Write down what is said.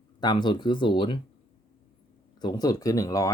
ต่ำสุดคือ 0 สูงสุดคือ 100